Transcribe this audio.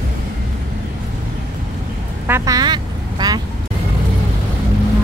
ป๊าป๊าไป